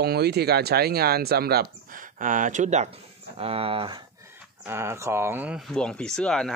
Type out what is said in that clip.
วิธีการใช้งานสำหรับ ชุดดัก ของบ่วงผีเสื้อนะ